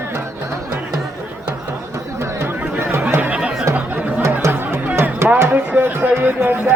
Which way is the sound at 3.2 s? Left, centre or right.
Centre.